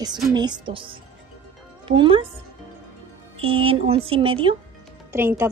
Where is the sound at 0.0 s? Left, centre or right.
Centre.